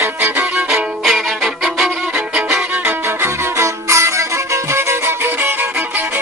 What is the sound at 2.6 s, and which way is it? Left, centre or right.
Music, right.